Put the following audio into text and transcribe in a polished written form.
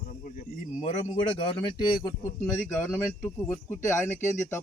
ఈ మొరం కూడా గవర్నమెంటే కొట్టుకుంటున్నది. గవర్నమెంట్కు కొట్టుకుంటే ఆయనకేంది తప్పు?